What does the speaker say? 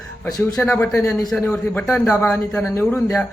Shiv Sena button या निशाणीवरती button दाबा आणि त्यांना निवडून द्या.